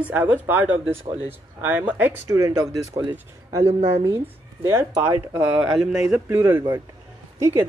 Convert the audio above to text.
I was part of this college. I am an ex-student of this college. Alumni means they are part, alumni is a plural word. ठीक है.